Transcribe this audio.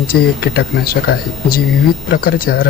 एक कीटकनाशक आहे, जी विविध प्रकारच्या.